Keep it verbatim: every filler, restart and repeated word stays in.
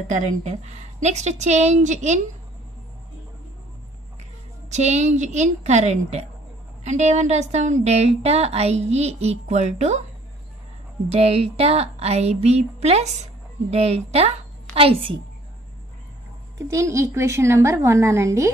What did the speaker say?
Current. Next change in change in current అంటే ఏమని రాస్తాం? Delta I E equal to delta I B plus delta I C. దీని equation number one అనండి.